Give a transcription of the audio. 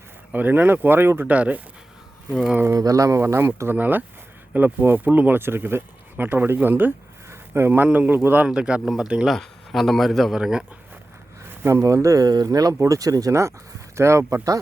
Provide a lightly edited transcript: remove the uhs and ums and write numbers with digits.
அவர் என்னென்ன குறை விட்டுட்டார், வெள்ளாமை பண்ணாமல் விட்டதுனால இல்லை புல் முளைச்சிருக்குது. மற்றபடிக்கு வந்து மண் உங்களுக்கு உதாரணத்துக்கு காட்டணும் பார்த்தீங்களா, அந்த மாதிரி தான் வருங்க. நம்ம வந்து நிலம் பிடிச்சிருந்துச்சின்னா தேவைப்பட்டால்.